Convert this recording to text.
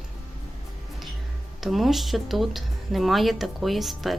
Тому що тут немає такої спеки.